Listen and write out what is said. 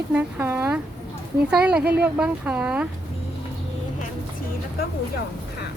นะคะ มีไส้อะไรให้เลือกบ้างคะ มีแฮมชีสแล้วก็หมูหยองค่ะ